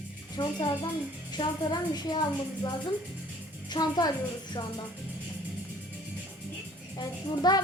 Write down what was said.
Çantadan bir şey almamız lazım. Çanta arıyoruz şu anda. Evet, burada.